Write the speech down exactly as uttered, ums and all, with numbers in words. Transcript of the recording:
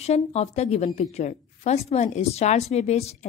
Of the given picture. First one is Charles Babbage.